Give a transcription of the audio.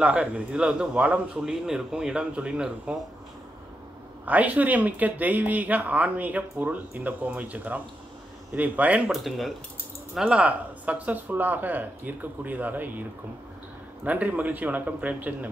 இருக்குது. இதில் வந்து வலம் சுழின்னு இருக்கும், இடம் சுழின்னு இருக்கும். ஐஸ்வர்யம் மிக்க தெய்வீக ஆன்மீக பொருள் இந்த கோமை சக்கரம். இதை பயன்படுத்துங்கள், நல்லா சக்ஸஸ்ஃபுல்லாக இருக்கக்கூடியதாக இருக்கும். நன்றி, மகிழ்ச்சி, வணக்கம். பிரேம்சந்த்.